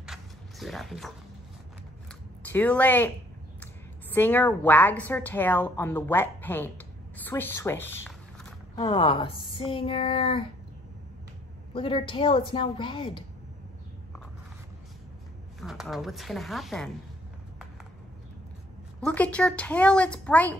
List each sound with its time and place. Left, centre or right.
0.0 s a sound: centre
2.4 s a woman's voice: centre
4.1 s a woman's voice: centre
11.7 s a woman's voice: centre
15.6 s a woman's voice: centre
18.9 s a woman's voice: centre